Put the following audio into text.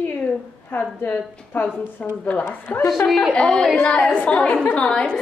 You had the Thousand Sons the last time? She always has 5 times.